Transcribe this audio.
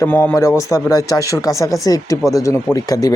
মহামারী অবস্থা, প্রায় 400-র কাছাকাছি একটি পদের জন্য পরীক্ষা দিবে।